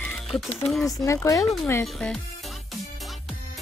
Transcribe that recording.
Kutusunun üstüne koyalım mı Efe?